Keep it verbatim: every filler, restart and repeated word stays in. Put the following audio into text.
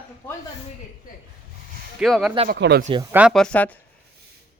કેવો કરતા પખોડો થયો કાં પ્રસાદ?